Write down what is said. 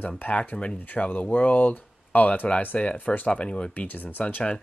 I'm packed and ready to travel the world. Oh, that's what I say. First off, anywhere with beaches and sunshine.